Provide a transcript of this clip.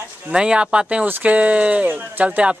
नहीं आ पाते हैं, उसके चलते आप।